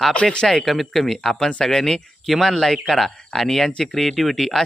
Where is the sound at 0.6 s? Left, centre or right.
Centre.